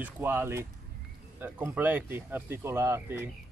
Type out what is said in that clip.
Squali completi, articolati.